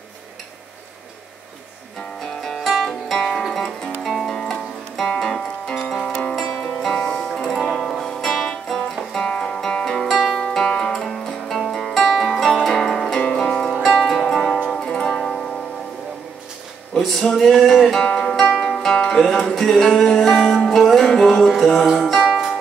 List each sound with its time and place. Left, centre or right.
2.4 s music: centre
7.3 s music: centre
9.2 s music: centre
10.4 s music: centre
13.2 s zither: centre
13.9 s music: centre
14.8 s music: centre
17.4 s music: centre
18.0 s music: centre
18.6 s music: centre
22.2 s music: centre